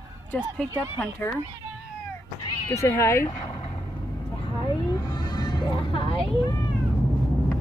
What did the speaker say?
Just picked up Hunter. Go say hi. Say hi. Say hi.